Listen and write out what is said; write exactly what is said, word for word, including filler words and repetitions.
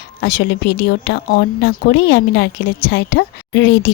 আসলে ভিডিওটা অন না করেই আমি নারকেলের ছাইটা রেডি।